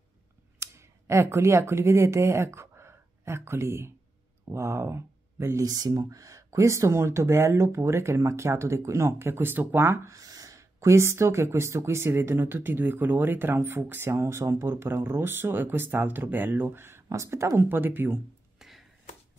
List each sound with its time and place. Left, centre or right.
0.6 s speech: right
5.6 s speech: right
10.0 s speech: right
17.1 s speech: right
17.6 s speech: right
18.6 s a sound: centre